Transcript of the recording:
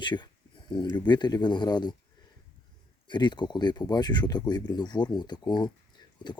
Інших любителів винограду. Рідко коли побачиш таку гібридну форму, такого.